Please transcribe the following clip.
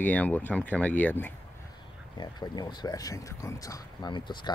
Ilyen volt, nem kell megijedni. Nyert vagy 8 versenyt a kanca, mármint a Sky.